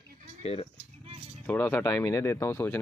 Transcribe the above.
फिर थोड़ा सा टाइम इन्हें देता हूँ सोचने।